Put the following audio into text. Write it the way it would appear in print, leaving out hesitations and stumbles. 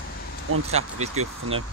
Och en trapp vi ska upp för nu.